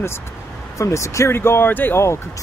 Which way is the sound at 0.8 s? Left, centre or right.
Left.